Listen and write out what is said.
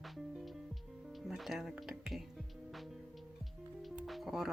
Метелик такий.